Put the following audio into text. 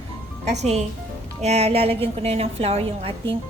Kasi lalagyan ko na ng flour yung ating